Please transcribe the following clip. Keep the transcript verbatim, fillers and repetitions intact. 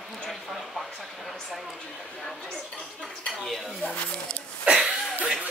Twenty-five bucks, I can get a sandwich, but now just Yeah.